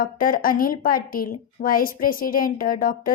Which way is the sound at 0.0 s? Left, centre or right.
Left.